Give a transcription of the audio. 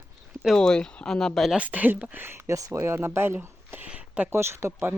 Ой, Анабель, Астильба. Я свою Анабелю. Також, хто пам'ятає.